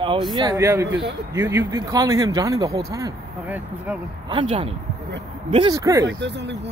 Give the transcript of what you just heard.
Oh, yeah, because you've been calling him Johnny the whole time. Okay, who's got one? I'm Johnny. This is Chris. Like, there's only one.